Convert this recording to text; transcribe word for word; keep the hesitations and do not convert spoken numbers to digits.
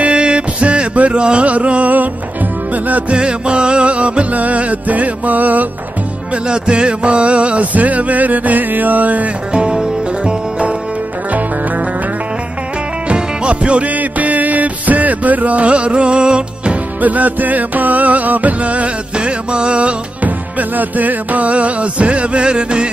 Hepsi biraron milletê ma, milletê ma, milletê ma severni. Ma piyori bipse biraron milletê ma, milletê ma, milletê ma severni.